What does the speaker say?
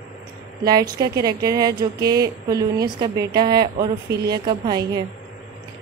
Lights का character है जो कि पोलोनियस का बेटा है और ओफीलिया का भाई है।